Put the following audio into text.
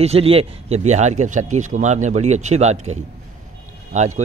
इसलिए कि बिहार के सतीश कुमार ने बड़ी अच्छी बात कही। आज कोई।